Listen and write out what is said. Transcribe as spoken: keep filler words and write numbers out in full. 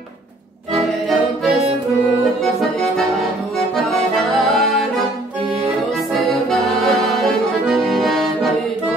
Eram três cruzes lá no Calvário e o cenário de.